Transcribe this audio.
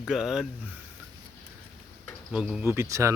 God. Magugupit sana.